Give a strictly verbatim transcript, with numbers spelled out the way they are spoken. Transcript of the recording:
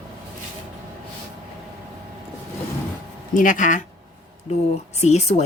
นี่นะคะ ดูสีสวย